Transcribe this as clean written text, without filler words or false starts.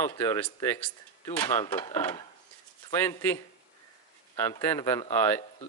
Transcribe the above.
Now there is text 220, and then when I